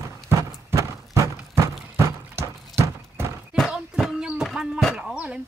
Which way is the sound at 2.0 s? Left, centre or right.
Right.